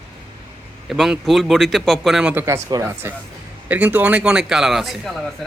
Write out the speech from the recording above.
এবং ফুল বডিতে পপকর্নের মতো কাজ করা আছে। এর কিন্তু অনেক অনেক কালার আছে। কালার আছে।